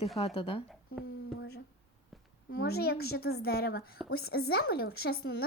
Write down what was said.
Хата, да? Може. Може, якщо то з дерева. Ось землю, чесно, не.